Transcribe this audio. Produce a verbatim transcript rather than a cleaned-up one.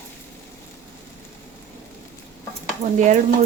ಒಂದು ಎರಡು ಮೂರು.